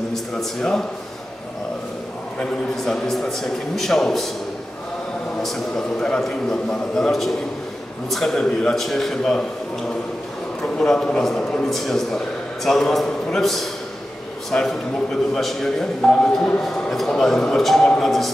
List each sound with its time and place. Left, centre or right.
0.1 s a man's voice: centre
2.3 s speech: centre
5.4 s speech: centre
10.6 s speech: centre